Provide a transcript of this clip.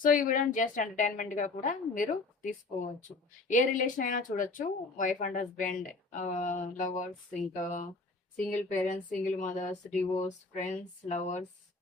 So ఈ వీడియోని just ఎంటర్టైన్మెంట్గా కూడా మీరు తీసుకోవచ్చు. ఏ రిలేషన్ అయినా చూడొచ్చు, wife and husband, lovers, ఇంకా single parents, single mothers, divorce, friends, lovers.